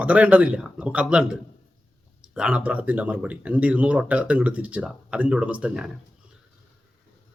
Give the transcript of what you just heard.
പതറേണ്ടതില്ല, നമുക്ക് അള്ളുണ്ട്. അതാണ് അബ്രഹത്തിന്റെ മറുപടി. എന്റെ 200 ഒട്ടകത്തെ ഇങ്ങോട്ട് തിരിച്ചതാ, അതിന്റെ ഉടമസ്ഥൻ ഞാനാണ്.